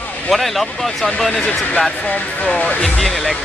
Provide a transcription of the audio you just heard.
What I love about Sunburn is it's a platform for Indian